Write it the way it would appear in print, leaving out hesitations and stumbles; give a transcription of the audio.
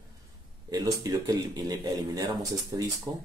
Él nos pidió que elimináramos este disco.